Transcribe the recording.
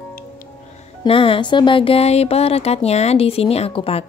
Nah, sebagai perekatnya di sini aku pakai